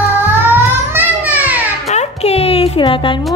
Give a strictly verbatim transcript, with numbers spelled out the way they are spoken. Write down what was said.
Oke, silakan.